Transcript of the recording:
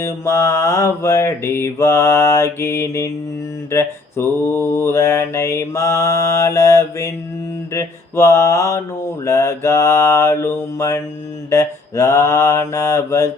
மாவடிவாகி நின்ற சூரனை மாளவென்று வானுலகாளுமண்ட தானவர்.